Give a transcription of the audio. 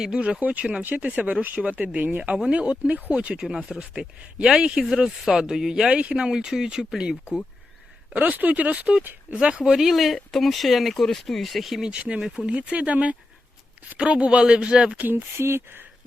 І дуже хочу навчитися вирощувати дині, а вони от не хочуть у нас рости. Я їх із розсадою, я їх і на мульчуючу плівку. Ростуть, ростуть, захворіли, тому що я не користуюся хімічними фунгіцидами. Спробували вже в кінці.